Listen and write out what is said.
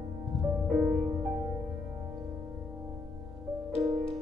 (no speech)